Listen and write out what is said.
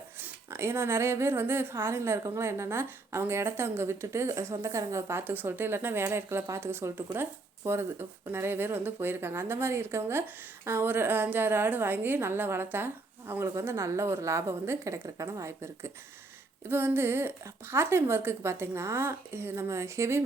ஏன்னா நிறைய பேர் வந்து ஃபாரினில் இருக்கவங்களாம் என்னென்னா, அவங்க இடத்த அங்கே விட்டுட்டு சொந்தக்காரங்களை பார்த்துக்க சொல்லிட்டு, இல்லாட்டினா வேலை ஆட்களை பார்த்துக்க சொல்லிட்டு கூட போகிறது நிறைய பேர் வந்து போயிருக்காங்க. அந்த மாதிரி இருக்கவங்க ஒரு 5-6 ஆடு வாங்கி நல்லா வளர்த்தா அவங்களுக்கு வந்து நல்ல ஒரு லாபம் வந்து கிடைக்கிறதுக்கான வாய்ப்பு இருக்குது. இப்போ வந்து பார்ட் டைம் ஒர்க்குக்கு பார்த்திங்கன்னா நம்ம ஹெவி.